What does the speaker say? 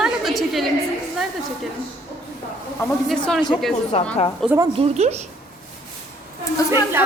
Da çekelim. Bizim kızlar da çekelim. Ama bizim çok mu Sonra çekeriz o zaman. uzak ha? O zaman durdur. O zaman.